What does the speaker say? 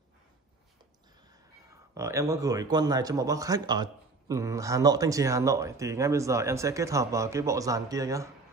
Em có gửi quân này cho một bác khách ở Hà Nội, Thanh Trì, Hà Nội. Thì ngay bây giờ em sẽ kết hợp vào cái bộ dàn kia nhá.